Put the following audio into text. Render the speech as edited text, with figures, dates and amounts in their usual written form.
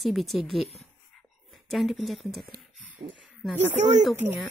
BCG. Jangan dipencet-pencet. Nah, tapi untungnya.